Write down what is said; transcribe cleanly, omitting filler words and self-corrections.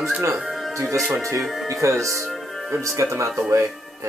I'm just gonna do this one too, because we'll just get them out the way.